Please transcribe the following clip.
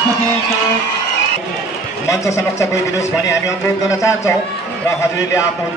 मञ्च समक्ष गइदिनुहोस् भनी हामी अनुरोध गर्न चाहन्छौँ र हजुरले आफ्नो।